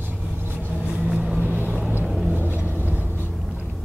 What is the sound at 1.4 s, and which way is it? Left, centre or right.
Vehicle, right.